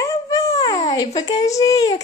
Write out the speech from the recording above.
Давай, покажи, як.